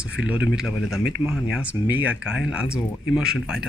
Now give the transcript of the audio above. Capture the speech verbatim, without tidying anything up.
So viele Leute mittlerweile da mitmachen, ja, ist mega geil. Also immer schön weiter.